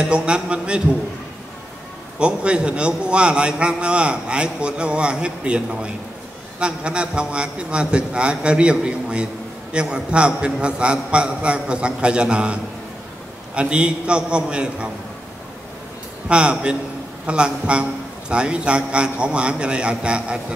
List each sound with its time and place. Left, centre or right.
0.0 s a man's voice: centre
2.1 s a man's voice: centre
13.6 s a man's voice: centre
16.3 s a man's voice: centre